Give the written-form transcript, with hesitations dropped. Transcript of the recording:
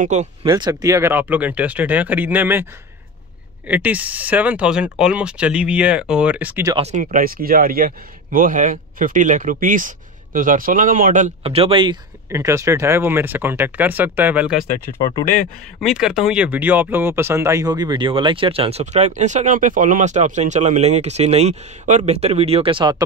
को मिल सकती है अगर आप लोग इंटरेस्टेड हैं ख़रीदने में। 87,000 ऑलमोस्ट चली हुई है और इसकी जो आस्किंग प्राइस की जा रही है वो है 50 लाख रुपीस। 2016 का मॉडल। अब जो भाई इंटरेस्टेड है वो मेरे से कांटेक्ट कर सकता है। Well guys, that's it for today. उम्मीद करता हूँ ये वीडियो आप लोगों को पसंद आई होगी। वीडियो को like, share, channel subscribe, Instagram पे फॉलो मस्ट। आपसे इंशाल्लाह मिलेंगे किसी नई और बेहतर वीडियो के साथ।